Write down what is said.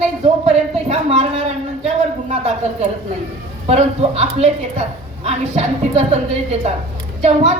नाही जोपर्यंत ह्या मारणाऱ्यांच्यावर गुन्हा दाखल करत नाही. परंतु आपलेच येतात आणि शांतीचा संदेश देतात. जेव्हा.